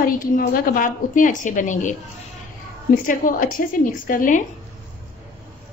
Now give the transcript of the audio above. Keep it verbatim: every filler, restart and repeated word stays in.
बारीक कीमा होगा कबाब उतने अच्छे बनेंगे। मिक्सचर को अच्छे से मिक्स कर लें।